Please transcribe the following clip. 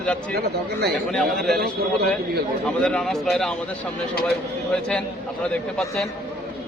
যাচ্ছি। এখনই আমাদের র্যালি শুরু হবে। আমাদের রানার্স ভাইরা আমাদের সামনে সবাই উপস্থিত হয়েছেন, আপনারা দেখতে পাচ্ছেন।